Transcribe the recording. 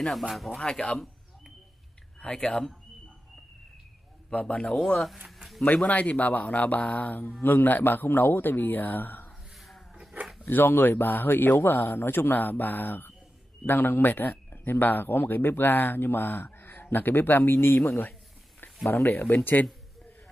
Là bà có hai cái ấm, hai cái ấm và bà nấu mấy bữa nay thì bà bảo là bà ngừng lại, bà không nấu tại vì do người bà hơi yếu và nói chung là bà đang mệt ấy, nên bà có một cái bếp ga, nhưng mà là cái bếp ga mini mọi người, bà đang để ở bên trên.